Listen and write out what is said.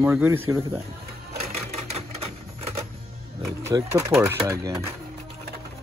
More goodies here, look at that. They took the Porsche again.